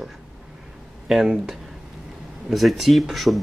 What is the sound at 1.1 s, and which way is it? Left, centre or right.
Speech, centre.